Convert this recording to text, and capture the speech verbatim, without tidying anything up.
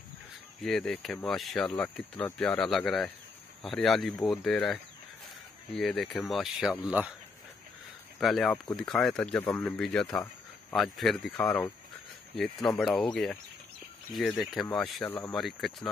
ये देखें माशाअल्लाह कितना प्यारा लग रहा है, हरियाली बहुत दे रहा है। ये देखें माशाअल्लाह, पहले आपको दिखाया था जब हमने बीजा था, आज फिर दिखा रहा हूँ। ये इतना बड़ा हो गया है। ये देखें माशाअल्लाह हमारी कचना।